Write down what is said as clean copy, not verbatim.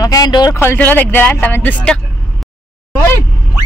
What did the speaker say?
କାଇଁ ଡୋର ଖୋଲିଥିଲ, ଦେଖିଦେଲା ତମେ ଦୁଷ୍ଟ।